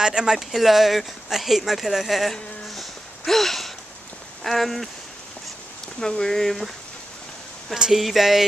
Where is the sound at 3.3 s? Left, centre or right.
Centre.